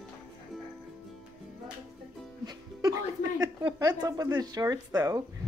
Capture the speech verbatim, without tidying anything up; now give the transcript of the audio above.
Oh, it's mine. What's up with the shorts, though?